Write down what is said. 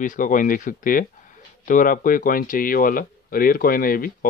इसका कॉइन देख सकते हैं। तो अगर आपको ये कॉइन चाहिए वाला रेयर कॉइन है ये भी।